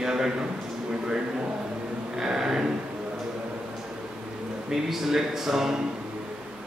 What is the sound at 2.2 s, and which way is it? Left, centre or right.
Speech, centre.